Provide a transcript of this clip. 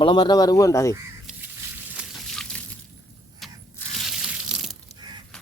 വെള്ളം വരണ വരവ് വേണ്ട. അതെ.